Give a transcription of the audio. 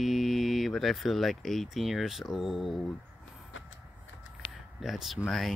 But I feel like 18 years old. That's my